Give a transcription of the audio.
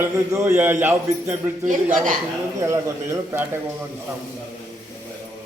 ಬೆಳೆದಿದ್ದು ಯಾವ ಬಿತ್ತನೆ ಬೀಳ್ತು, ಇದು ಯಾವ ಸುಮ್ಮನೆ ಎಲ್ಲ ಗೊತ್ತಿಲ್ಲ. ಪೇಟೆಗೆ ಹೋಗೋದು.